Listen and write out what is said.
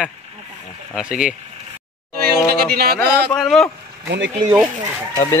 Ah, sige. Ito yung taga Dinagat. Ano ang pangalan mo? Muna Iklio. Sabi.